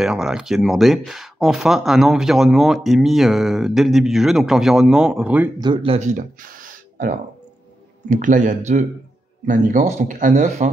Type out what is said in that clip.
Voilà, qui est demandé. Enfin, un environnement est mis dès le début du jeu, donc l'environnement rue de la ville. Alors, donc là, il y a deux manigances, donc A9, hein.